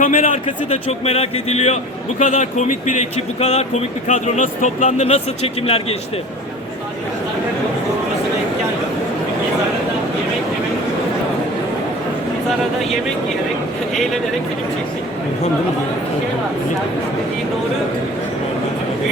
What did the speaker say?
Kamera arkası da çok merak ediliyor. Bu kadar komik bir ekip, bu kadar komik bir kadro nasıl toplandı, nasıl çekimler geçti? Olmasına imkan yok. Biz arada yemek yiyerek, eğlenerek film çektik. Ama bir şey var. Sen dediğin doğru.